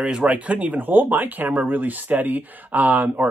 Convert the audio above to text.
Areas where I couldn't even hold my camera really steady, or